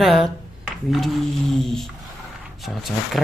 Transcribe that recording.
Widih, sangat-sangat keren.